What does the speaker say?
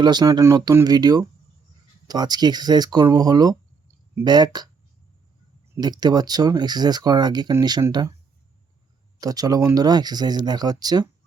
চলে আসলাম একটা নতুন ভিডিও। তো আজকে এক্সারসাইজ করব হলো ব্যাক। দেখতে পাচ্ছ এক্সারসাইজ করার আগে কন্ডিশনটা। তো চলো বন্ধুরা, এক্সারসাইজে দেখা হচ্ছে।